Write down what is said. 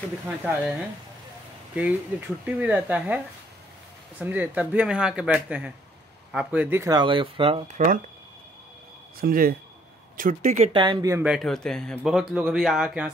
दिखाना चाह रहे हैं कि जब छुट्टी भी रहता है समझे, तब भी हम यहाँ आके बैठते हैं। आपको ये दिख रहा होगा ये फ्रंट, समझे, छुट्टी के टाइम भी हम बैठे होते हैं। बहुत लोग अभी आके यहाँ।